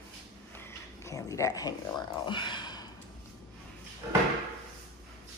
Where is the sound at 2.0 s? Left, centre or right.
Left.